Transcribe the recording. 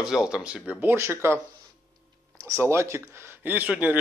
Взял там себе борщика, салатик. И сегодня